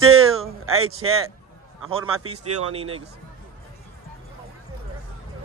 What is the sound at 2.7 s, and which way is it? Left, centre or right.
Speech, right.